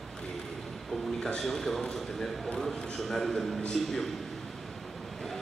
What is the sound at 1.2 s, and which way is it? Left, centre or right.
Speech, centre.